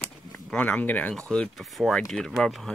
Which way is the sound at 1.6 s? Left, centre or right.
Centre.